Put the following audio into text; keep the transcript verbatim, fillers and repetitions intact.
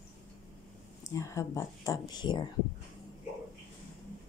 I have bathtub here.